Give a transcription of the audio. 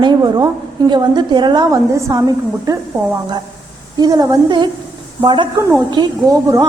அனைவரும் இங்கே வந்து திரளாக வந்து சாமி கும்பிட்டு போவாங்க. இதில் வந்து வடக்கு நோக்கி கோபுரம்.